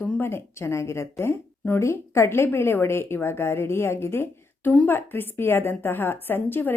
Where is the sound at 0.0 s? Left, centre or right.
Centre.